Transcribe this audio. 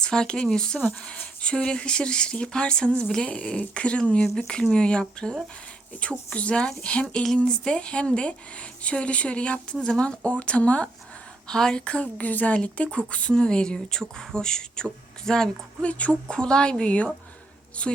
Fark edemiyorsunuz ama şöyle hışır hışır yaparsanız bile kırılmıyor, bükülmüyor yaprağı. Çok güzel. Hem elinizde hem de şöyle şöyle yaptığınız zaman ortama harika güzellikte kokusunu veriyor. Çok hoş, çok güzel bir koku ve çok kolay büyüyor. Su.